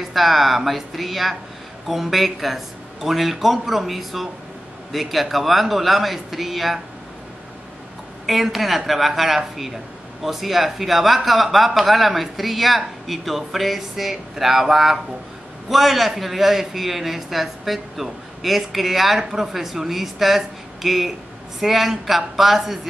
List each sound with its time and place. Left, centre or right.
0.1 s speech: centre
8.3 s speech: centre